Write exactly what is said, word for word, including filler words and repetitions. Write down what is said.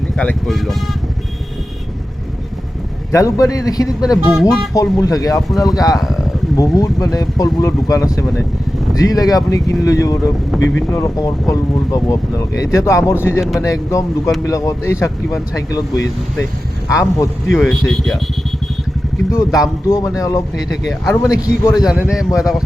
Collect কৰি ল'ম। জালুকবাৰীৰ এইখিনিত মানে বহুত ফল মূল থাকে। আপোনালোকে বহুত মানে ফল মূলৰ দোকান আছে, মানে যি লাগে আপুনি কিনি লৈ যাব। বিভিন্ন ৰকমৰ ফল মূল পাব আপোনালোকে। এতিয়াতো আমৰ ছিজন, মানে একদম দোকানবিলাকত এই চাওক কিমান চাইকেলত বহি আছে, তাতে আম ভৰ্তি হৈ আছে এতিয়া। কিন্তু দামটোও মানে অলপ হেৰি থাকে। আৰু মানে কি কৰে জানেনে, মই এটা কথা।